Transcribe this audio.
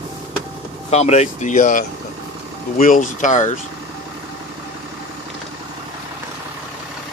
Accommodate the wheels and tires.